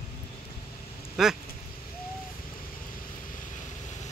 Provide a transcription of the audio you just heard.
Nah.